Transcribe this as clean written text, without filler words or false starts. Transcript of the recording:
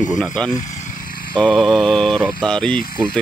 Menggunakan rotari.